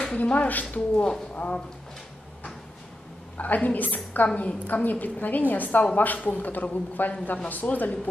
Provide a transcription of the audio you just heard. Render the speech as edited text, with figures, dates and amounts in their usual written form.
Понимаю, что одним из камней преткновения стал ваш фонд, который вы буквально недавно создали.